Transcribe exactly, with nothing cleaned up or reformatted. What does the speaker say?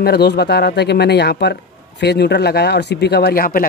मेरा दोस्त बता रहा था कि मैंने यहाँ पर फेज न्यूट्रल लगाया और सी पी का वायर यहाँ पे लगाया।